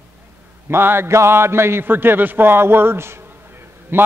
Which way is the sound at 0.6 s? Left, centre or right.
Right.